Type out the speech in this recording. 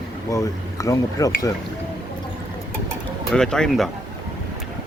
뭐 그런 거 필요 없어요. 여기가 짱입니다.